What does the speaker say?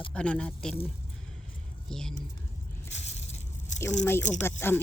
Ano natin. Yan. Yung may ugat ang